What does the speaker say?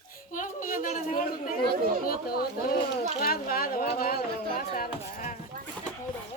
ಹೋದ.